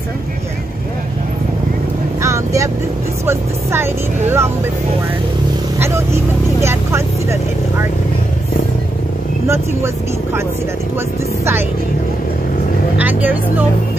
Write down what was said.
Yeah. This was decided long before. I don't even think they had considered any arguments. Nothing was being considered. It was decided. And there is no